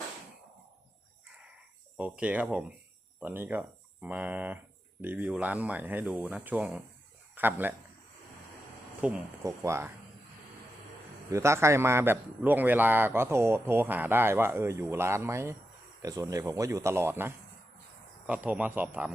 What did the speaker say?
โอเคครับผม ตอนนี้ก็มารีวิวร้านใหม่ให้ดูนะช่วง ค่ำและ ทุ่มกว่าๆหรือถ้าใครมาแบบล่วงเวลาก็โทรหาได้ว่าเอออยู่ร้านไหม แต่ส่วนใหญ่ผมก็อยู่ตลอดนะ ก็โทรมาสอบถาม